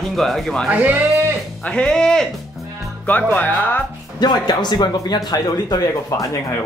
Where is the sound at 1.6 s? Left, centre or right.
Centre.